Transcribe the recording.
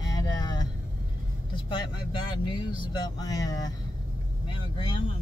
And despite my bad news about my mammogram, I'm